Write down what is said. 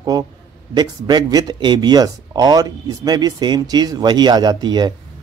को disc brake with ABS, और इसमें भी सेम चीज़ वही आ जाती है।